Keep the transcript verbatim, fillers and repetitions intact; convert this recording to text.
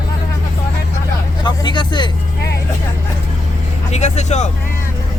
সব ঠিক আছে? ঠিক আছে সব।